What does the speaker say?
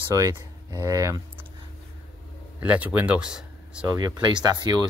Side electric windows. So if you place that fuse.